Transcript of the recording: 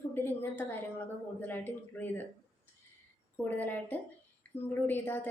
ഫുഡിൽ ഇങ്ങനത്തെ കാര്യങ്ങളൊക്കെ കൂടുതലായിട്ട് ഇൻക്ലൂഡ് ചെയ്താൽ.